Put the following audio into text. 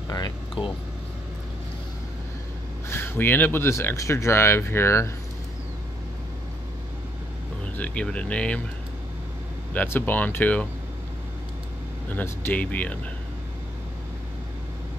Alright, cool. We end up with this extra drive here. What does it give it a name? That's Ubuntu, and that's Debian.